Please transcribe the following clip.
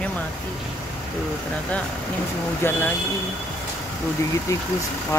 Mati. Tuh ternyata ini musim hujan lagi. Tuh gigi tikus.